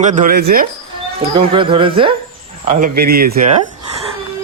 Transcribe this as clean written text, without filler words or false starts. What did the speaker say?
করে ধরেছে, এরকম করে ধরেছে, আর হলো বেরিয়েছে। হ্যাঁ।